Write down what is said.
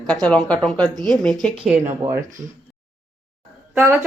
কাঁচা লঙ্কা টঙ্কা দিয়ে মেখে খেয়ে নেবো আর কি। তাহলে।